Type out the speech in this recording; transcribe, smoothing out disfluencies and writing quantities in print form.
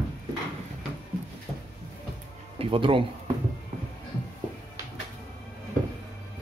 Пиводром.